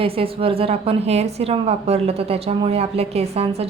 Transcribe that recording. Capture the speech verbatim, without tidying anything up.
बेसिसवर जर आपण हेअर सिरम वापरलं तर त्याच्यामुळे आपल्या केसांचं.